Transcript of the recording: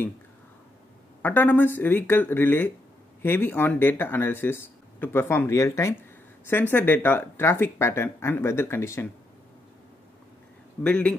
Autonomous vehicle rely heavy on data analysis to perform real-time sensor data, traffic pattern and weather condition. Building.